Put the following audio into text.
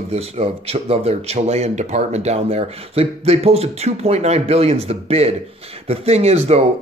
of their Chilean department down there. So they posted 2.9 billion is the bid. The thing is, though,